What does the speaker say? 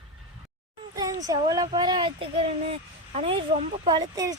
Friends, எவ்வளோ பேரை எடுத்துக்கிறேன்னு. ஆனால் இது ரொம்ப பழுத்துருச்சு.